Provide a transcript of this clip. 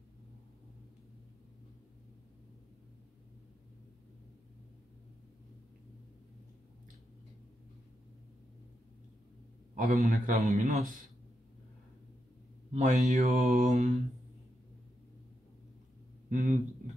Avem un ecran luminos, mai